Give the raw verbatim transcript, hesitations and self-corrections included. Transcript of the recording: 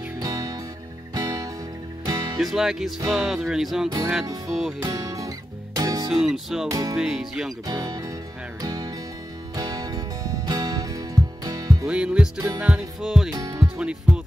Just like his father and his uncle had before him, and soon so will be his younger brother, Harry. Well, he enlisted in nineteen forty on the twenty-fourth.